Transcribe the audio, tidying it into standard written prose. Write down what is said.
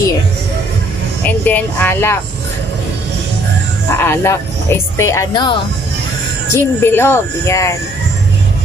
Here. And then, alak. Alak. Este, ano, gin bilog. Yan.